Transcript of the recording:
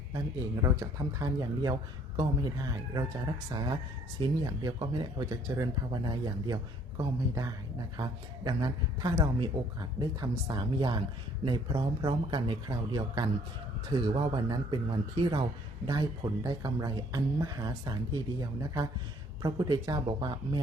นั่นเองเราจะทำทานอย่างเดียวก็ไม่ได้ เราจะรักษาศีลอย่างเดียวก็ไม่ได้ เราจะเจริญภาวนาอย่างเดียวก็ไม่ได้นะคะ ดังนั้นถ้าเรามีโอกาสได้ทำ3อย่างในพร้อมๆกันในคราวเดียวกัน ถือว่าวันนั้นเป็นวันที่เราได้ผลได้กำไรอันมหาศาลทีเดียวนะคะ พระพุทธเจ้าบอกว่าแม้